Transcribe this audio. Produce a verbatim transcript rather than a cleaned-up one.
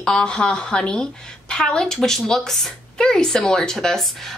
Uh-huh Honey palette, which looks very similar to this.